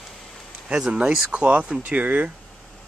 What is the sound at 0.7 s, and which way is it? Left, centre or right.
Speech, centre.